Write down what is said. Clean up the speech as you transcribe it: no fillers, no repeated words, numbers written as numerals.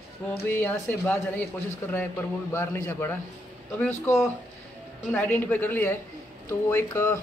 वो भी यहाँ से बाहर जाने की कोशिश कर रहा है पर वो भी बाहर नहीं जा पा रहा। तो अभी उसको हमने आइडेंटिफाई कर लिया है, तो वो एक।